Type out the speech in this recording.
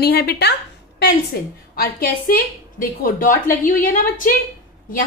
है बेटा पेंसिल। और कैसे, देखो डॉट लगी हुई है ना बच्चे, यहाँ।